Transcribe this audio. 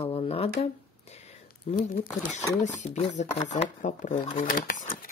Надо. Ну вот, решила себе заказать, попробовать.